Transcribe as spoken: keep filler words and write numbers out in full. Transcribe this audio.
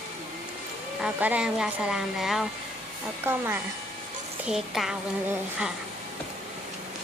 เราก็ได้น้ำยาสลามแล้ว แล้วก็มา เทกาวกันเลยค่ะ